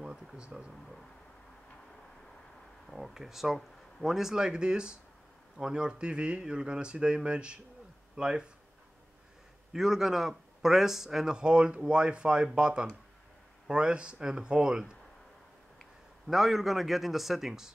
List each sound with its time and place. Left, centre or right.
0.0 s a sound: centre
2.9 s a man's voice: centre
9.7 s a man's voice: centre
16.3 s a man's voice: centre